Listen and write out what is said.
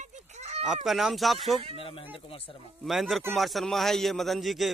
आपका नाम साहब शुभ? मेरा महेंद्र कुमार शर्मा। महेंद्र कुमार शर्मा है, ये मदन जी के।